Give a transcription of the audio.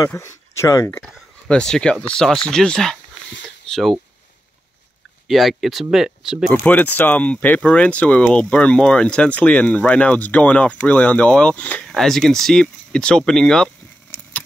Chunk. Let's check out the sausages. So yeah, it's a bit. We put it some paper in so it will burn more intensely, and right now it's going off really on the oil. As you can see, it's opening up.